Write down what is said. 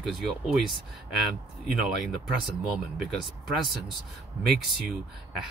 Because you're always, like in the present moment, because presence makes you a